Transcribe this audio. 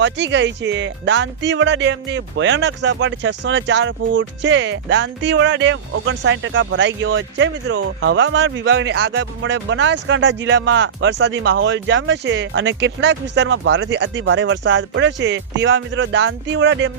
પહોંચી ગઈ છે. દાંતીવાડા ડેમની ભયાનક સપાટી 604 ફૂટ છે. દાંતીવાડા ડેમ 59% ભરાઈ ગયો છે. મિત્રો, હવામાન વિભાગની આગાહી પ્રમાણે બનાસકાંઠા જિલ્લામાં વરસાદી માહોલ જામ્યો છે અને કેટલાક વિસ્તારમાં ભારેથી અતિ ભારે વરસાદ પડ્યો છે. તેવા મિત્રો, દાંતીવાડા ડેમ.